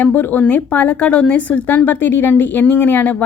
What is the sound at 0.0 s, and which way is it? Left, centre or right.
A woman's voice, left.